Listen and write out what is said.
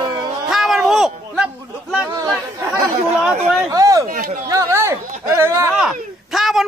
ถ้าวันพูกแล้ว ให้อยู่รอตวย เออ ยกเลย ถ้าวัน